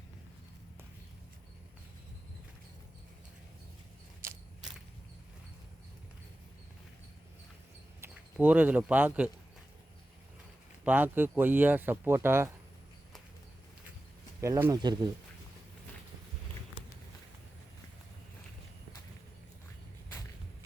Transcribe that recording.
பூரா இதில் பாக்கு, கொய்யா, சப்போட்டா எல்லாமே வச்சுருக்குது.